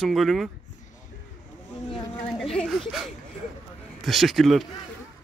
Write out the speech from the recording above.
Golünü? Bilmiyorum. Teşekkürler.